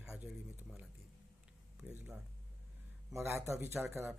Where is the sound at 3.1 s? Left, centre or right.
Right.